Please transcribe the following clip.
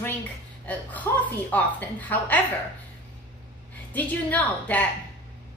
Drink coffee often. However, did you know that